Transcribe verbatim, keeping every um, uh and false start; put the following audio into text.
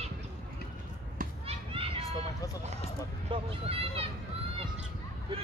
Stau mai în față sau mai în spate? Da, da, da.